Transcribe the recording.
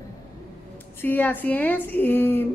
Sí, así es. Y